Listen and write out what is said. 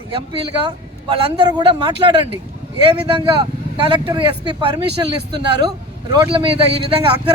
ఎంపీలుగా వాళ్ళందరూ కూడా మాట్లాడండి. ఏ విధంగా కలెక్టర్, ఎస్పీ పర్మిషన్లు ఇస్తున్నారు రోడ్ల మీద ఈ విధంగా.